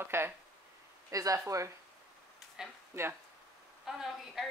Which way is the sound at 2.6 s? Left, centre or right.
Centre.